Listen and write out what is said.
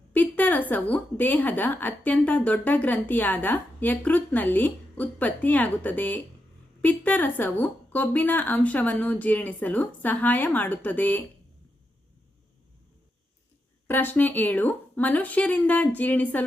ಪಿತ್ತರಸವು ದೇಹದ ಅತ್ಯಂತ ದೊಡ್ಡ ಗ್ರಂಥಿಯಾದ ಯಕೃತ್ನಲ್ಲಿ ಉತ್ಪತ್ತಿಯಾಗುತ್ತದೆ. ಪಿತ್ತರಸವು ಕೊಬ್ಬಿನ ಅಂಶವನ್ನು ಜೀರ್ಣಿಸಲು ಸಹಾಯ ಮಾಡುತ್ತದೆ. ಪ್ರಶ್ನೆ 7: ಮನುಷ್ಯರಿಂದ ಜೀರ್ಣಿಸಲು.